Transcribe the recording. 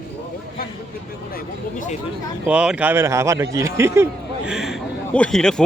ว่ามันขายไปละ5,000เมื่อกี้นี่ อุ้ยแล้ว